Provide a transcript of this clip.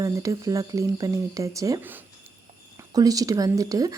வந்துட்டு ஃபுல்லாக க்ளீன் பண்ணி விட்டாச்சு. குளிச்சுட்டு வந்துட்டு.